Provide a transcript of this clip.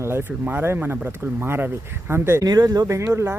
Life మారవి, మన బ్రతుకులు మారవి, అంతే. ఈ రోజులో బెంగళూరులో.